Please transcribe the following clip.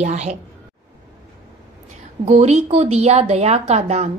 है। गोरी को दिया दया का दान.